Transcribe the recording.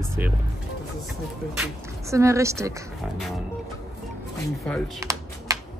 Zero. Das ist nicht richtig. Sind wir richtig? Keine Ahnung. Falsch.